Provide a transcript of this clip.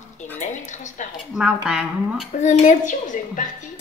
Et même une transparente. Mau tàn không á. Si on faisait une partie.